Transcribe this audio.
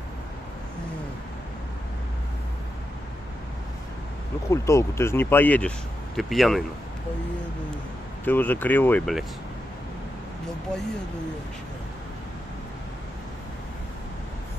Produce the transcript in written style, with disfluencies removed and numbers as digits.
Ну хуй толку, ты же не поедешь, ты пьяный. Поеду я. Ты уже кривой, блядь. Да поеду я сейчас.